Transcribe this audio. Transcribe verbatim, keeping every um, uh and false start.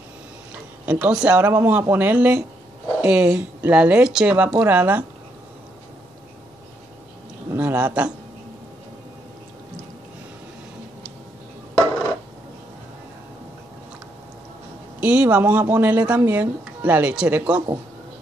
Entonces ahora vamos a ponerle eh, la leche evaporada, una lata. Y vamos a ponerle también la leche de coco.